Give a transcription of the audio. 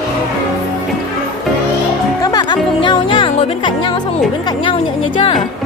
Các bạn ăn cùng nhau nhá, ngồi bên cạnh nhau xong ngủ bên cạnh nhau nhớ, nhớ chưa?